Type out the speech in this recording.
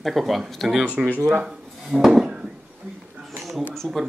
Ecco qua, stendino su misura, super.